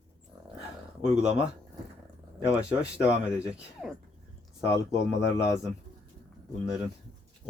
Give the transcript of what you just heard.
Uygulama yavaş yavaş devam edecek. Sağlıklı olmaları lazım bunların.